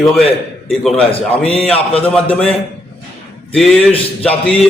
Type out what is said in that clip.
এইভাবে এই করা হয়েছে। আমি আপনাদের মাধ্যমে দেশ, জাতি।